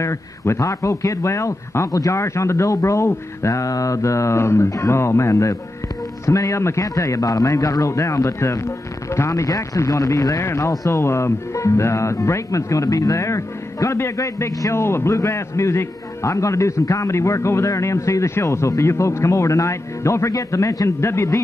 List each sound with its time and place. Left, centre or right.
0.0 s speech: left
1.9 s speech: left
2.1 s speech: left
10.4 s speech: left